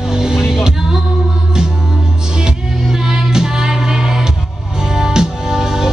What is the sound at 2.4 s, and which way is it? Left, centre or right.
Music, centre.